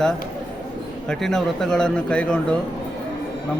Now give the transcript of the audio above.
ಕಠಿಣ ವ್ರತಗಳನ್ನು ಕೈಗೊಂಡು ನಮ್ಮ.